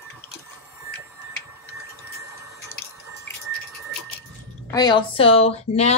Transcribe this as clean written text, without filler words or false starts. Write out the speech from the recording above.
All right, y'all, so now